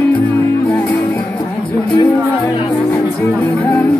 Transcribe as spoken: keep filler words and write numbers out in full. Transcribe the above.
I don't know where I didn't come.